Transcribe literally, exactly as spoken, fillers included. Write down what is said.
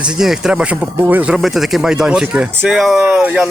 Денег треба, щоб зробити такі майданчики? Це я, я.